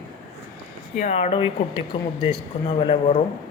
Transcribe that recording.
ഈ ആടും ഈ കുട്ടിക്കും ഉദ്ദേശിക്കുന്ന വില വെറും